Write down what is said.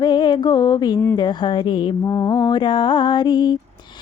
Govind Hare Morari.